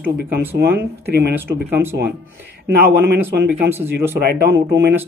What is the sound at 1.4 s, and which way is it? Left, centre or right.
Speech, centre.